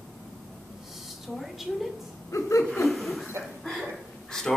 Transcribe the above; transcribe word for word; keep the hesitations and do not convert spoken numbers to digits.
Storage units? Storage.